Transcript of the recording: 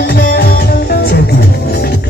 Thank you.